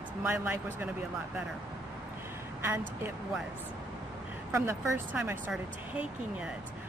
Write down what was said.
My life was going to be a lot better. And it was. From the first time I started taking it,